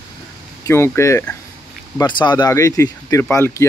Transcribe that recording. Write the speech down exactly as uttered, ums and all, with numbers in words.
क्योंकि बरसात आ गई थी, तिरपाल किया।